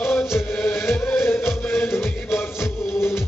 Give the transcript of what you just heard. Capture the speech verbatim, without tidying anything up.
Ամեն մի բարձրունք։